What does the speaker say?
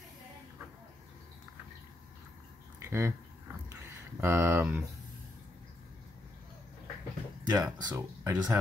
Okay. Yeah, so I just have